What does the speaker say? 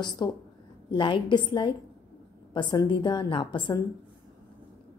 दोस्तों, like dislike, पसंदीदा नापसंद।